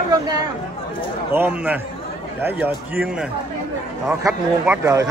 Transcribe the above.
Tôm nè, chả giò chiên nè. Đó, khách mua quá trời.